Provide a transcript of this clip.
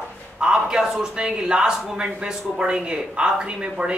आप क्या सोचते हैं कि लास्ट मोमेंट पे इसको पढ़ेंगे, आखिरी में पढ़ेंगे?